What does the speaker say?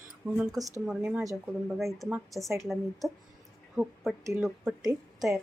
म्हणून कस्टमरने माझ्याकडून बघा इथं मागच्या साईडला मी इथं हुकपट्टी, लुकपट्टी तयार.